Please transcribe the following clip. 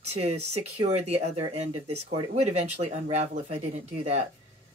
to secure the other end of this cord. It would eventually unravel if I didn't do that.